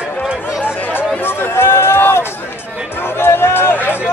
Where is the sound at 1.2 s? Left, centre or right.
Left.